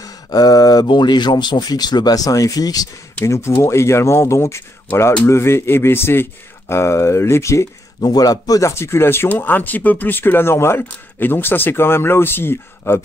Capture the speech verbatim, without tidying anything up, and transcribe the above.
Euh, bon, les jambes sont fixes, le bassin est fixe, et nous pouvons également donc voilà lever et baisser euh, les pieds. Donc voilà, peu d'articulation, un petit peu plus que la normale. Et donc ça, c'est quand même là aussi euh,